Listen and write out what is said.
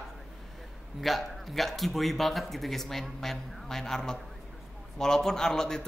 Nggak Kiboy banget gitu guys main Arlott. Walaupun Arlott itu